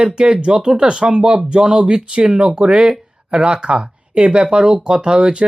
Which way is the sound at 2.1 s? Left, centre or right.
Right.